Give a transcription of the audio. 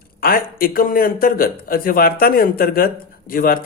આ એકમને અંતર્ગત, જે વાર્તાની અંતર્ગત જે વાર્તા.